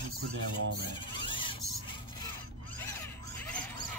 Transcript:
Put that walnut.